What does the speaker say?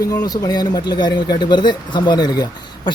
Complex പണിയാനും മറ്റുള്ള കാര്യങ്ങൾക്കായിട്ട് വെറുതെ സംഭാവന നൽകുക. പക്ഷേ